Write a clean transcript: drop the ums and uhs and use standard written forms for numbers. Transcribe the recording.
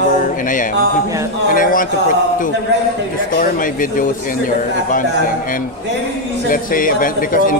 And I am, and I want to store my videos in your Ivana thing, and let's say because in